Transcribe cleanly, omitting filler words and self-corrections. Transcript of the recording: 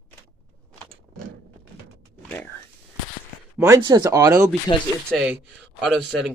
There. Mine says auto because it's a auto setting.